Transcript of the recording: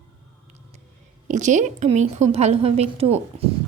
এই যে আমি খুব ভালোভাবে একটু।